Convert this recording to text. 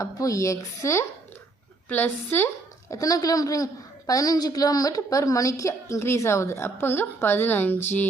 அப்போது x plus எத்தனை kilometre? 15 kilometre per மணிக்கு இன்க்ரீஸ் ஆகுது. அப்போ இங்கே 15.